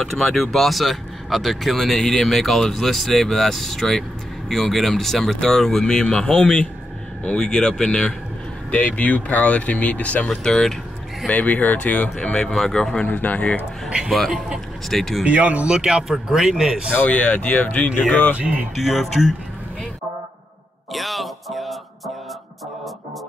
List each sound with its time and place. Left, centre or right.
0.0 s speech: centre; by 8.1 s left
8.7 s speech: left
10.2 s speech: centre
11.2 s speech: left
12.2 s speech: left
13.0 s speech: left
13.8 s a man's voice: centre
14.9 s speech: centre
15.2 s speech: right
15.7 s a man's voice: centre
17.1 s speech: left
18.8 s speech: centre
20.9 s speech: centre